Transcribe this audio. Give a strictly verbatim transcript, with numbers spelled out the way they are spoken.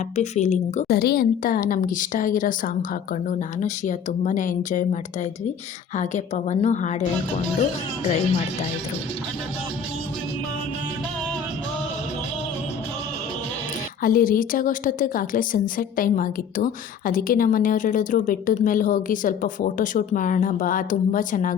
Happy feeling. ಸರಿ ಅಂತ ನಮ್ಗೆ ಇಷ್ಟ ಆಗಿರೋ ಸಾಂಗ್ ಹಾಕ್ಕೊಂಡು ನಾನು ಶಿಯಾ ತುಂಬಾ ಎಂಜಾಯ್ ಮಾಡ್ತಾಯಿದ್ವಿ. ಹಾಗೆ ಪವನ್ನು ಹಾಡು ಹೇಳ್ಕೊಂಡು ಡ್ರೈವ್ ಮಾಡ್ತಾಯಿದ್ರು. ಅಲ್ಲಿ ರೀಚ್ ಆಗೋಷ್ಟೊತ್ತಿಗೆ ಆಗಲೇ ಸನ್ಸೆಟ್ ಟೈಮ್ ಆಗಿತ್ತು. ಅದಕ್ಕೆ ನಮ್ಮ ಮನೆಯವ್ರು ಹೇಳಿದ್ರು, ಬೆಟ್ಟದ ಮೇಲೆ ಹೋಗಿ ಸ್ವಲ್ಪ ಫೋಟೋ ಶೂಟ್ ಮಾಡೋಣ ಬಾ, ತುಂಬ ಚೆನ್ನಾಗಿ.